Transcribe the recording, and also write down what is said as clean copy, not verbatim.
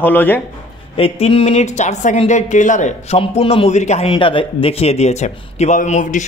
হলো যে এই 3 মিনিট 4 সেকেন্ডের ট্রেলারে সম্পূর্ণ মুভির কাহিনীটা দেখিয়ে দিয়েছে, কীভাবে মুভিটি।